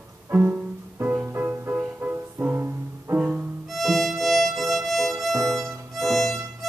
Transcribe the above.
(no speech)